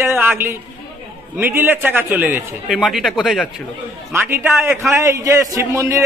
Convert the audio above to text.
আগলি মিডিলের চাকা চলে গেছে। এই মাটিটা কোথায় যাচ্ছিল? মাটিটা এখানে এই যে শিব মন্দির।